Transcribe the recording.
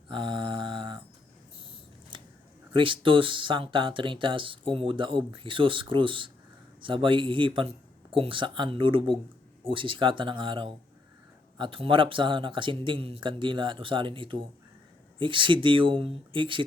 Christus Sancta Trinitas Umo Daob Jesus Cruz, sabay ihipan kung saan lulubog o sisikatan ng araw. At humarap sa nakasinding kandila at usalin ito. Exidium.